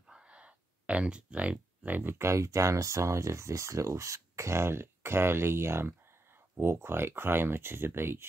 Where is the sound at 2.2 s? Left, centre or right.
Right.